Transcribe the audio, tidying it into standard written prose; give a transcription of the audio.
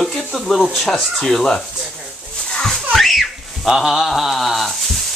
Look at the little chest to your left. Ah.